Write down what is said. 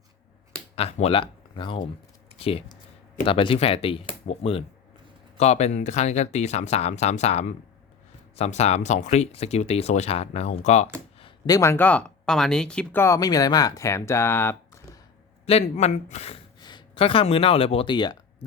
อ่ะ หมดละนะครับผม โอเค แต่เป็นซิงแฟร์ตีบวก10,000ก็เป็นข้างนี้ก็ตี33 33 33 2 cri skill ตี soul charge นะครับผมก็ deck มันก็ประมาณนี้คลิปก็ไม่มีอะไรมาก แถมจะ เล่นมัน ค่อนข้างมือเน่าเลยปกติอะ